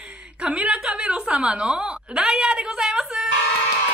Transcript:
カミラ・カベロ様のライアーでございます。